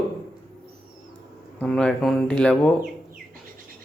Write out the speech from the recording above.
আমরা এখন ঢিলাবো।